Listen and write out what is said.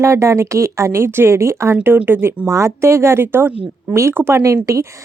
మాట్లాడడానికి అని జేడి అంటూ ఉంటుంది. మా అత్తయ్య గారితో మీకు పనేంటి?